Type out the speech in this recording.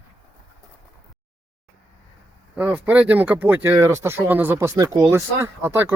В передньому капоті розташоване запасне колесо, а також